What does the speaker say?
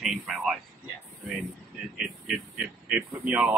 Changed my life. Yeah. I mean, it put me on a